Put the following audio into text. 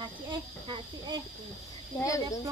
Hả chị ê, hả chị ê.